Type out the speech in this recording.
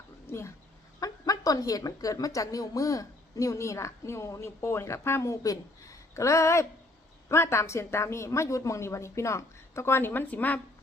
เนี่ย มันต้นเหตุมันเกิดมาจากนิ้วมือ นิ้วนี่ล่ะ นิ้วโป้นี่ล่ะ พาหมู่เป็น ก็เลยมาตามเส้นตามนี้ มาหยุดหม่องนี้บัดนี้พี่น้อง แต่ก่อนนี่มันสิมา